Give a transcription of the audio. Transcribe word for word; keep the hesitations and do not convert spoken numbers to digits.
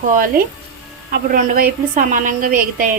అప్పుడు రెండు వైపులు సమానంగా వేగుతాయి.